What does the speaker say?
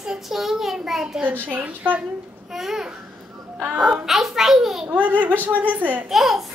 The change button. The change button? Uh-huh. Oh, I find it. Which one is it? This.